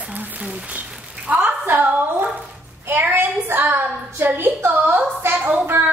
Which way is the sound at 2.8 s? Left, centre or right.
Right.